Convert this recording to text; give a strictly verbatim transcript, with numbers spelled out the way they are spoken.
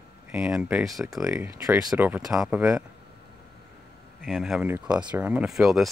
and basically trace it over top of it and have a new cluster. I'm gonna fill this.